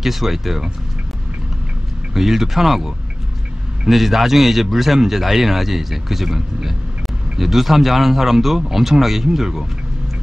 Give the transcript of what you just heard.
낄 수가 있대요. 일도 편하고. 근데 이제 나중에 이제 물샘 이제 난리 나지. 이제 그 집은 이제 누수탐지 하는 사람도 엄청나게 힘들고.